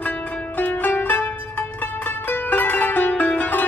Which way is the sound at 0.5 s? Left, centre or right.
Left.